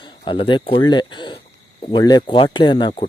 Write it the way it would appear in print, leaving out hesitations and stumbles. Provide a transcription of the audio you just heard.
ಅಲ್ಲದೆ ಒಳ್ಳೆ ಕ್ವಾಟ್ಲೆಯನ್ನು.